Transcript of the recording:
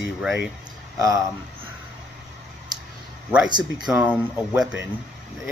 Right? Rights have become a weapon.